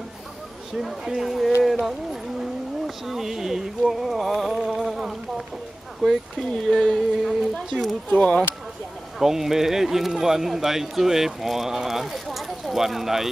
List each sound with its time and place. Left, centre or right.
0.7 s speech: centre
3.1 s speech: centre
6.0 s a sound: centre
8.1 s speech: left
9.2 s speech: centre